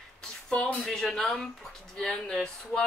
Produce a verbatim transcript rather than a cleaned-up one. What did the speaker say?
Qui forme des jeunes hommes pour qu'ils deviennent soit